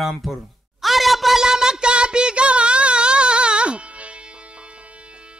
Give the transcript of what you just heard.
रामपुर। अरे बलम का बिगवा।